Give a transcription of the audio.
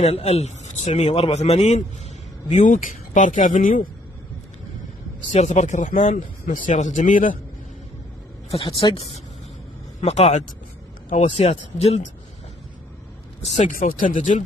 1984 بيوك بارك افنيو. سيارة تبارك الرحمن من السيارات الجميلة، فتحة سقف، مقاعد أو سيات جلد، السقف أو التندة جلد.